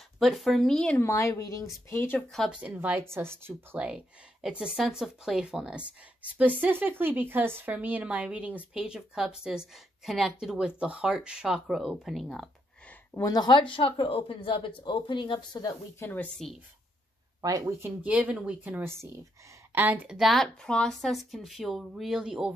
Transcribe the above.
But for me in my readings, Page of Cups invites us to play. It's a sense of playfulness, specifically because for me in my readings, Page of Cups is connected with the heart chakra opening up. When the heart chakra opens up, it's opening up so that we can receive, right? We can give and we can receive. And that process can feel really